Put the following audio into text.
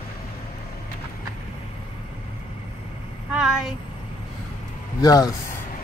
Hi. Yes.